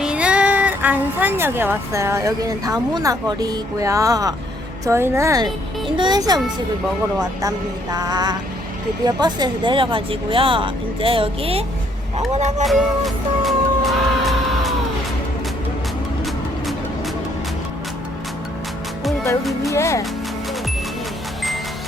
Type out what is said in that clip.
저희는 안산역에 왔어요. 여기는 다문화 거리이고요. 저희는 인도네시아 음식을 먹으러 왔답니다. 드디어 버스에서 내려가지고요. 이제 여기 다문화 거리에 왔어요. 보니까 여기 위에.